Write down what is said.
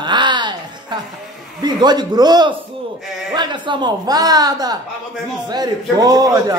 Ai. Bigode grosso! Larga essa malvada! Misericórdia!